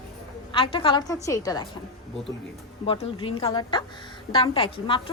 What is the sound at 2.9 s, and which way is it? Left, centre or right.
A woman's voice, centre.